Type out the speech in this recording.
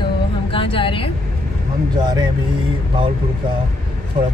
तो हम कहाँ जा रहे हैं? हम जा रहे हैं अभी बहावलपुर का थोड़ा।